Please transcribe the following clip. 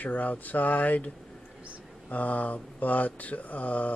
Outside, but.